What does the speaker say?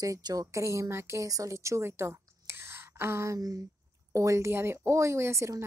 Yo crema, queso, lechuga y todo. O el día de hoy voy a hacer una